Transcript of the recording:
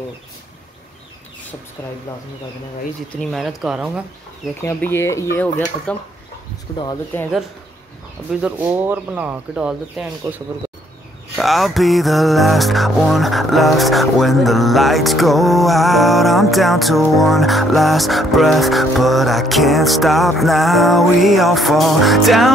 Subscribe लाजमी कर देना गाइस, इतनी मेहनत कर रहा हूँ मैं। देखें अभी ये हो गया ख़त्म, इसको डाल देते हैं इधर। अभी इधर और बना के डाल देते हैं इनको, सब्र कर। I'll be the last one left when the lights go out. I'm down to one last breath, but I can't stop now. We all fall down.